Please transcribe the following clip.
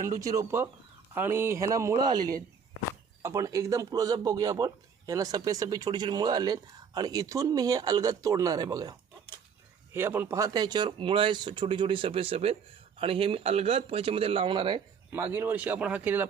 झेंडूची रोपं आणि ह्यांना मुळं आलेली आहेत. आपण एकदम क्लोजअप बघूया आपण. ह्यांना सफेद सफेद छोटी छोटी मुळं आली आहेत आणि इथून मी हे अलगद तोडणार आहे. बघा, हे आपण पाहत आहे, ह्याच्यावर मुळं आहेत छोटी छोटी सफेद सफेद आणि हे मी अलगद ह्याच्यामध्ये लावणार आहे. मागील वर्षी आपण हा केलेला.